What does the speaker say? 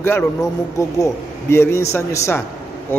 Galo n'omuggo gwo bye binsanyusa.